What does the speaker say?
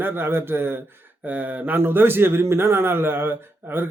அவர் நான் உதவி செய்ய விரும்பினான். ஆனால் அவர்.